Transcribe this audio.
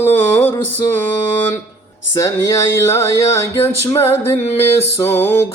Olursun. Sen yaylaya göçmedin mi soğuk?